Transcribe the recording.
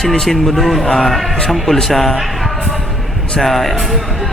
Sinisend mo doon, example sa